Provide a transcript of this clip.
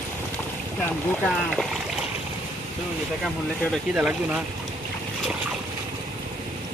কাম গো কাম। তো যেটা কাম হলে কেউটা কি লাগবে না।